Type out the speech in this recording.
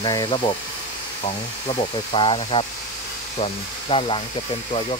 ในระบบ ของระบบไฟฟ้านะครับ ส่วนด้านหลังจะเป็นตัวยก